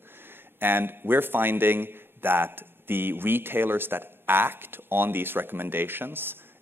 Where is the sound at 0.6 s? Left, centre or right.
Right.